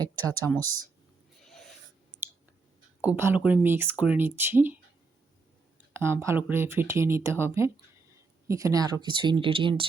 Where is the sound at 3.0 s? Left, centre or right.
Centre.